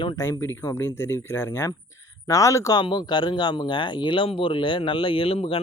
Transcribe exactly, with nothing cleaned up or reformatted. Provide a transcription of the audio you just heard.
Time பிடிக்கும் அப்படின்னு தெரிவிக்கிறாருங்க. நாலு காம்பும் கருங்காம்புங்க. இளம்பொருள், நல்ல எலும்பு.